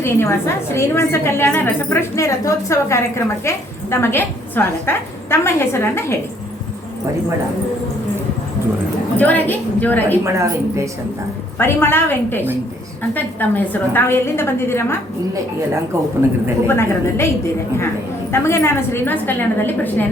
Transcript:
ಶ್ರೀನಿವಾಸ ಶ್ರೀನಿವಾಸ ಕಲ್ಯಾಣ ರಸಪ್ರಶ್ನೆ ರಥೋತ್ಸವ ಕಾರ್ಯಕ್ರಮಕ್ಕೆ ತಮಗೆ ಸ್ವಾಗತ. ತಮ್ಮ ಹೆಸರನ್ನು ಹೇಳಿ. ಪರಿಮಳ. ಜೋರಾಗಿ, ಜೋರಾಗಿ. ಪರಿಮಳ ವೆಂಕಟೇಶ್ ಅಂತ. ಪರಿಮಳ ವೆಂಕಟೇಶ್ ವೆಂಕಟೇಶ್. ಅಂತ ತಮ್ಮ ಹೆಸರು. ತಾವು ಎಲ್ಲಿಂದ ಬಂದಿದ್ದೀರಮ್ಮ? ಇಲ್ಲೇ ಯಲಹಂಕ ಉಪನಗರದಲ್ಲಿ. ಉಪನಗರದಲ್ಲೇ ಇದ್ದೀರಿ. ತಮಗೆ ನಾನು ಶ್ರೀನಿವಾಸ ಕಲ್ಯಾಣದಲ್ಲಿ ಪ್ರಶ್ನೆಯನ್ನು.